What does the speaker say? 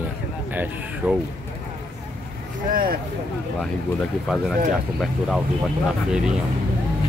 É show. Barrigudo aqui fazendo aqui a cobertura ao vivo aqui na feirinha.